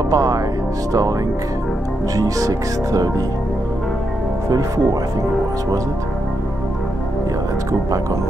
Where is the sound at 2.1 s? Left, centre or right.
Right.